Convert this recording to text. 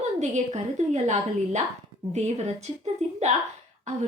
ತಮ್ಮೊಂದಿಗೆ ಕರೆದೊಯ್ಯಲಾಗಲಿಲ್ಲ. ದೇವರ ಚಿತ್ತದಿಂದ ಅವರು.